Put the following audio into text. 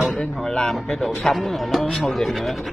Đến hồi làm cái đồ sống rồi nó hôi rình nữa.